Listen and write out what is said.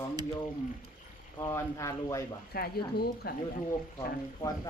ของโยมพรพารวยบ่ ค่ะ YouTube ค่ะ YouTube ของพรพ